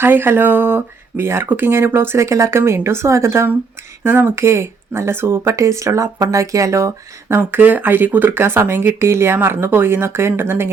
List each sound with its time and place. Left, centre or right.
0.0 s speech: right
4.0 s speech: right
4.4 s speech: right
7.6 s speech: right
8.4 s speech: right